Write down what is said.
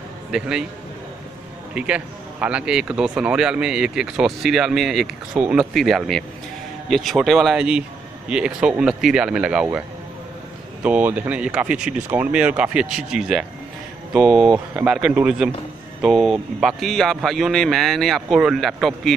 देख लें जी, ठीक है। हालांकि एक 209 रियाल में, एक 180 रियाल में, एक 129 रियाल में है। ये छोटे वाला है जी, ये 129 रियाल में लगा हुआ है। तो देख लें, ये काफ़ी अच्छी डिस्काउंट में है और काफ़ी अच्छी चीज़ है। तो अमेरिकन टूरिज़्म। तो बाकी आप भाइयों ने, मैंने आपको लैपटॉप की।